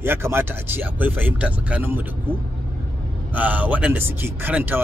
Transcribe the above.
Ya kamata a ce akwai fahimta tsakaninmu da ku waɗanda suke karantawa.